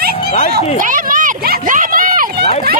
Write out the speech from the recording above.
Right kick. मार, मार। Right.